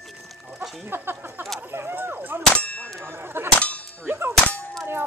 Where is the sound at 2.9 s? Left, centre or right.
Right.